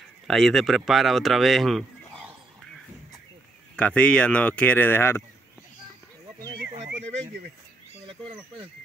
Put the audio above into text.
Ahí se prepara otra vez. Casilla no quiere dejar. Voy a poner así como se pone Benji, cuando le cobran los penaltis.